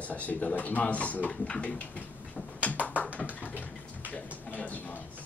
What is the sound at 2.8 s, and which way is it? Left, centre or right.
Tap, left.